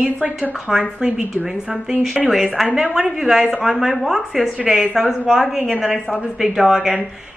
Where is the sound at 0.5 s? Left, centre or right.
Centre.